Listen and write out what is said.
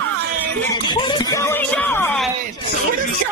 What is going on? What is